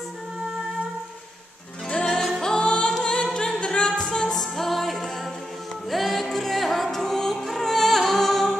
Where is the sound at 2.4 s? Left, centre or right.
Centre.